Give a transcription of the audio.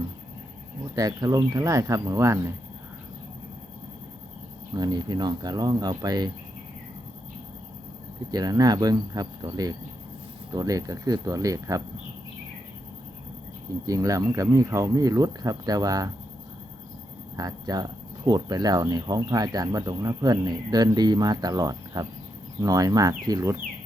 โอ้แตกถล่มทลายครับเมื่อวานนี่ เมื่อนี้พี่น้องก็ลองเอาไป พิจารณาเบิ้งครับ ตัวเลข ตัวเลขก็คือตัวเลขครับ จริงๆแล้วมันก็มีเขามีรุดครับ แต่ว่า ถ้าจะพูดไปแล้วนี่ของพระอาจารย์วัดดงนาเพื่อนนี่เดินดีมาตลอดครับ น้อยมากที่หลุด